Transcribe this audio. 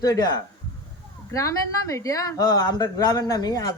তো এটা। গ্রামের নাম এটা? হ্যাঁ, আমরা গ্রামের নামই।